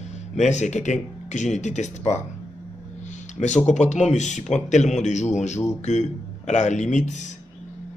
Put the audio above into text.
Mais c'est quelqu'un que je ne déteste pas. Mais son comportement me surprend tellement de jour en jour que, à la limite,